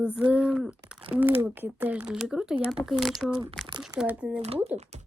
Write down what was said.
З Мілки теж дуже круто. Я поки нічого куштувати не буду.